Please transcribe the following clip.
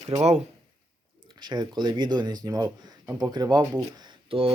Покривав, ще коли відео не знімав, там покривав був, то.